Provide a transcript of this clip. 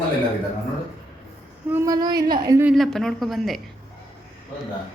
ಎಲ್ಲರಿದ್ದಾರ ನೋಡು. ರೂಮಲ್ಲೂ ಇಲ್ಲ, ಎಲ್ಲೂ ಇಲ್ಲಪ್ಪ, ನೋಡ್ಕೊ ಬಂದೆ. ಹೌದಾ?